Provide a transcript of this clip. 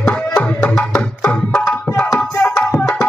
(no speech)